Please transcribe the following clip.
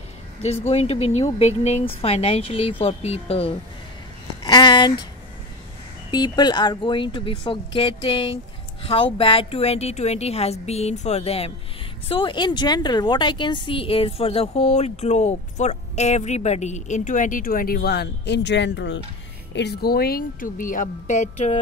There's going to be new beginnings financially for people, and people are going to be forgetting how bad 2020 has been for them. So in general, what I can see is for the whole globe, for everybody in 2021 in general, it's going to be a better